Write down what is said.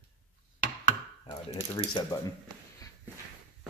Oh, I didn't hit the reset button.